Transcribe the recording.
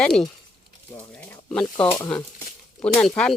นี่ บอกแล้ว มันเกาะฮะ ผู้นั้นพัน